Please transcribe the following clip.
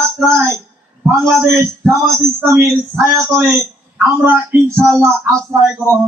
যাত্রায় বাংলাদেশ জামায়াতে ইসলামীর ছায়াতলে আমরা ইনশাআল্লাহ আশ্রয় গ্রহণ।